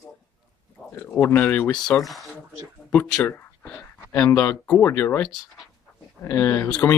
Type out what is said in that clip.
Ordinary Wizard, Butcher, and a Gorger, right? Who's coming.